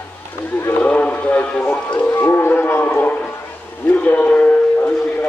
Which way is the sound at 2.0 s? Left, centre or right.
Left.